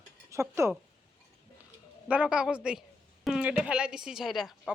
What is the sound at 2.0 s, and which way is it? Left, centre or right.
Speech, centre.